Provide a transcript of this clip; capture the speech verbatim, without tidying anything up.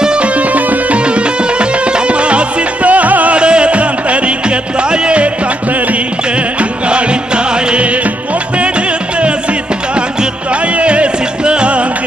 அம்மா சித்தாட தந்தரிக்க தாயே தந்தரிக்க அங்காளி தாயே. கோத்தெடுத்த சித்தாங்கு தாயே சித்தாங்கு.